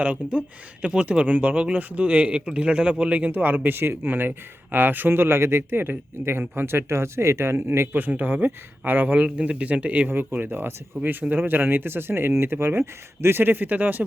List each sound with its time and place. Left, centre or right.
0.0 s speech: right
6.7 s speech: right
7.9 s speech: right
10.1 s speech: right